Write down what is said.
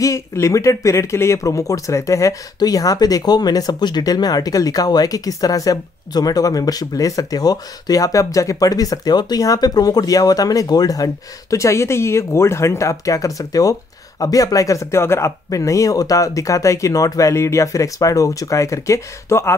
Limited period के लिए ये प्रोमो कोड्स रहते हैं। तो यहाँ पे देखो मैंने सब कुछ डिटेल में आर्टिकल लिखा हुआ है कि किस तरह से आप जोमेटो का मेंबरशिप ले सकते हो, तो यहाँ पे आप जाके पढ़ भी सकते हो। तो यहाँ पे प्रोमो कोड दिया हुआ था मैंने गोल्ड हंट, तो चाहिए था ये गोल्ड हंट आप क्या कर सकते हो, अभी अप्लाई कर सकते हो। अगर आप पे नहीं होता, दिखाता है कि not valid या फिर एक्सपायर्ड हो चुका है करके, तो आप